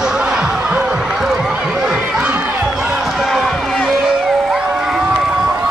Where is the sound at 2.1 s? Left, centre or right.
Centre.